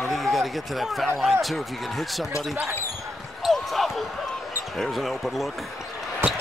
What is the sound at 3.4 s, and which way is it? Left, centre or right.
Basketball bounce, centre.